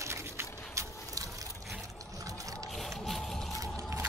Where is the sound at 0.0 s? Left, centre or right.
Right.